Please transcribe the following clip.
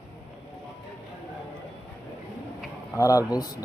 RR bulls.